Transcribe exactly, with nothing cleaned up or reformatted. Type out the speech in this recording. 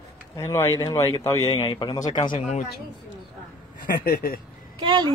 Déjenlo ahí, déjenlo ahí, que está bien ahí, para que no se cansen mucho. Qué lindo.